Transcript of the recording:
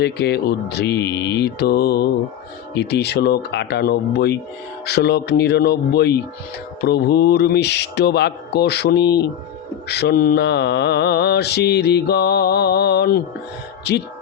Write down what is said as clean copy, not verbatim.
থেকে উদ্ধৃত। ইতি শ্লোক 98। শ্লোক 99। প্রভুর মিষ্ট বাক্য শুনি সন্ন্যাসীগণ। চিত্ত।